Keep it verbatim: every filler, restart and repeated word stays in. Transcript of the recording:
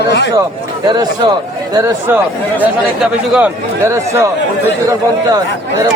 তেরোশো তেরোশো তেরোশো তেরোশো একটা বেশি কন, তেরোশো বেশি কন পঞ্চাশ তেরো।